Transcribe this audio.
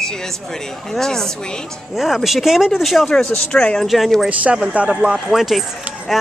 She is pretty, and she's sweet. Yeah, but she came into the shelter as a stray on January 7th out of La Puente.